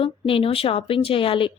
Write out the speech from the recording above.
నేను షాపింగ్ చేయాలి.